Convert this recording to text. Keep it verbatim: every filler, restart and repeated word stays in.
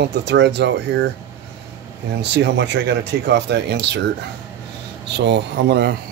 The threads out here and see how much I gotta take off that insert. So I'm gonna